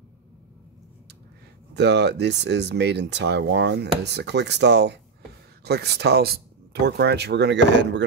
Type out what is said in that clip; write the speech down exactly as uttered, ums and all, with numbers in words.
The, this is made in Taiwan. It's a click style, click style torque wrench. We're gonna go ahead and we're gonna